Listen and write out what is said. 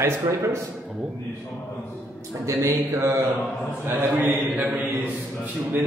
Skyscrapers. Oh. They make every few minutes.